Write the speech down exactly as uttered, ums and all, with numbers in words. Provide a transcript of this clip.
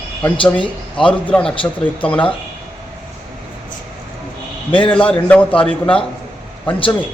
పంచమి ఆరుద్ర నక్షత్రయుక్తమున మే నెల రెండవ తారీఖున పంచమి.